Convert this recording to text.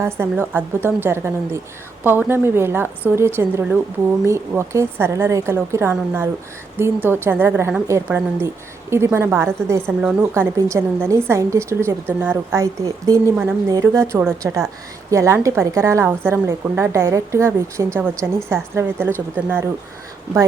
ఆకాశంలో అద్భుతం జరగనుంది. పౌర్ణమి వేళ సూర్యచంద్రులు, భూమి ఒకే సరళ రేఖలోకి రానున్నారు. దీంతో చంద్రగ్రహణం ఏర్పడనుంది. ఇది మన భారతదేశంలోనూ కనిపించనుందని సైంటిస్టులు చెబుతున్నారు. అయితే దీన్ని మనం నేరుగా చూడొచ్చట. ఎలాంటి పరికరాల అవసరం లేకుండా డైరెక్ట్గా వీక్షించవచ్చని శాస్త్రవేత్తలు చెబుతున్నారు.